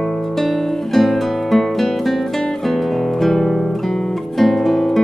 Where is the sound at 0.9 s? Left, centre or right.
Centre.